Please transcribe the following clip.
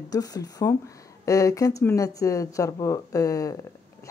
تذوب في الفم. كنتمنى تجربوا.